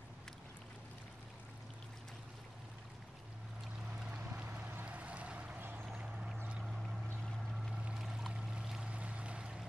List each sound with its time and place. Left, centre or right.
4.8 s boat: right
8.0 s boat: centre
8.8 s a sound: right